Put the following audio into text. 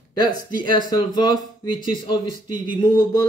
That's the SL valve, which is obviously removable.